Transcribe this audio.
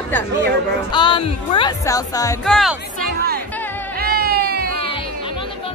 That Mio, bro. We're at Southside. Girls, say hi. Hey!